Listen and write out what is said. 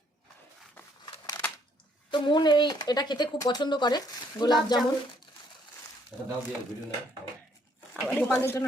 তো মুন এটা খেতে খুব পছন্দ করে, গোলাপ জামুন। গোপালদের জন্য।